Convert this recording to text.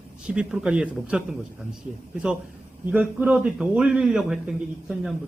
12%까지 해서 멈췄던 거죠, 당시에. 그래서 이걸 끌어들여 더 올리려고 했던 게 2000년부터.